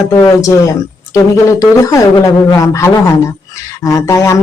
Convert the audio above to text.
তো ওই যে কেমিক্যালের তৈরি হয়, ওগুলো ভালো হয় না। তাই।